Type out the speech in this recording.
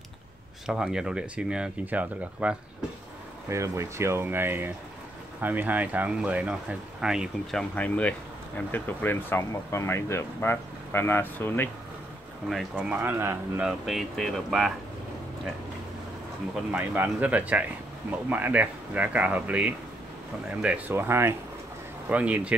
Shop hàng Nhật Nội địa xin kính chào tất cả các bác. Đây là buổi chiều ngày 22 tháng 10 năm 2020. Em tiếp tục lên sóng một con máy rửa bát Panasonic. Con này có mã là NPTR3. Đấy. Một con máy bán rất là chạy, mẫu mã đẹp, giá cả hợp lý. Con này em để số 2. Các bác nhìn trên.